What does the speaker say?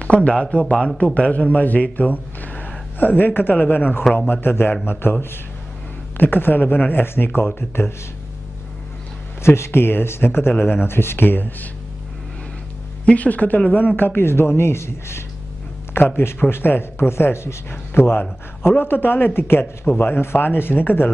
Κοντά του, απάνω του, παίζουν μαζί του. Δεν καταλαβαίνουν χρώματα δέρματος, δεν καταλαβαίνουν εθνικότητες, θρησκείες, δεν καταλαβαίνουν θρησκείες. Ίσως καταλαβαίνουν κάποιες δονήσεις, κάποιες προθέσεις του άλλου. Όλα αυτά τα άλλα ετικέτες που βάζει, εμφάνιση, δεν καταλαβαίνουν.